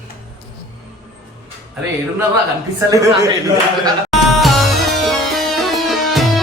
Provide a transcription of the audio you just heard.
అరే ఏడున్నారా, కనిపిస్తలేదు.